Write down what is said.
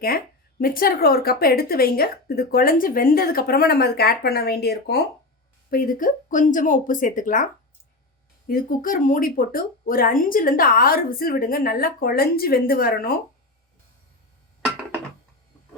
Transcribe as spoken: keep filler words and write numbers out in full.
மிச்சம் இருக்கிற ஒரு கப்பை எடுத்து வைங்க. இது குழஞ்சி வெந்ததுக்கப்புறமா நம்ம அதுக்கு ஆட் பண்ண வேண்டியிருக்கும். இப்போ இதுக்கு கொஞ்சமாக உப்பு சேர்த்துக்கலாம். இது குக்கர் மூடி போட்டு ஒரு அஞ்சுலேருந்து ஆறு விசில் விடுங்க. நல்லா குழஞ்சி வெந்து வரணும்.